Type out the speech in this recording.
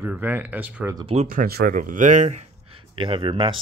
Your vent as per the blueprints right over there. You have your mass.